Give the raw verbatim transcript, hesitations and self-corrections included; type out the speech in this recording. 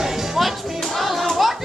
Watch me while I walk.